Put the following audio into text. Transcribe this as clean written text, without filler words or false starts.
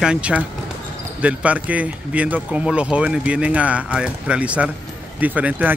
Cancha del parque, viendo cómo los jóvenes vienen a realizar diferentes